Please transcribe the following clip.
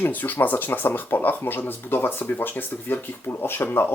Nic już mazać na samych polach. Możemy zbudować sobie właśnie z tych wielkich pól 8 na